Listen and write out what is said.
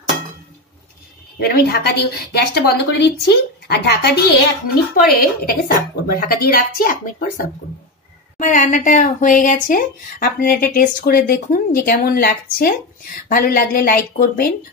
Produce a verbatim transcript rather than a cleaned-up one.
এবার আমি ঢাকা দিয়ে গ্যাসটা বন্ধ করে দিচ্ছি, আর ঢাকা দিয়ে এক মিনিট পরে এটাকে সার্ভ করবো। ঢাকা দিয়ে রাখছি, এক মিনিট পর সার্ভ করবো। আমার রান্নাটা হয়ে গেছে। আপনারা এটা টেস্ট করে দেখুন যে কেমন লাগছে। ভালো লাগলে লাইক করবেন।